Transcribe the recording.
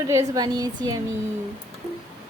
Dress বানিয়েছি আমি।